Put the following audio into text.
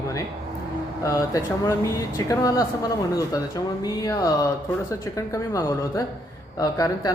म्हणे. त्याच्यामुळं मी चिकनवाला असं मला म्हणत होता, त्याच्यामुळे मी थोडंसं चिकन कमी मागवलं होतं, कारण त्या.